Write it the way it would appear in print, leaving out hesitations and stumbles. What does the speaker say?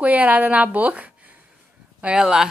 Colherada na boca. Olha lá.